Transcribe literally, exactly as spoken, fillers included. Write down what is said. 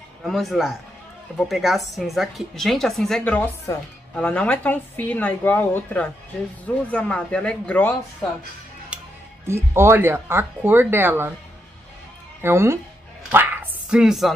Vamos lá. Eu vou pegar a cinza aqui. Gente, a cinza é grossa. Ela não é tão fina igual a outra. Jesus amado, ela é grossa. E olha a cor dela. É um pá, cinza.